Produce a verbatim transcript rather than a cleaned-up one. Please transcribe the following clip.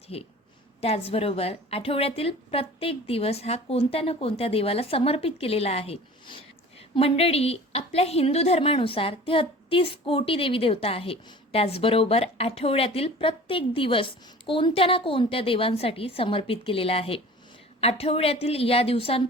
आहे. त्याचबरोबर आठवड्यातील प्रत्येक दिवस हा कोणत्या ना कोणत्या देवाला समर्पित केलेला आहे. मंडळी, आपल्या हिंदू धर्मानुसार तेहतीस कोटी देवी देवता आहे. त्याचबरोबर आठवड्यातील प्रत्येक दिवस कोणत्या ना कोणत्या देवांसाठी समर्पित केलेला आहे. आठवड्यातील या दिवसां.